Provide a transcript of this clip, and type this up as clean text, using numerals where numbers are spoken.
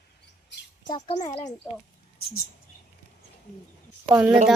ചക്ക മേലെ കേട്ടോ. ഒന്ന്.